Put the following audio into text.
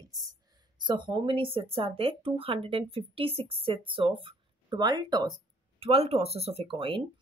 So how many sets are there? 256 sets of 12 tosses of a coin.